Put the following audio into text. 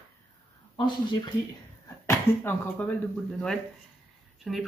Ensuite j'ai pris encore pas mal de boules de Noël. J'en ai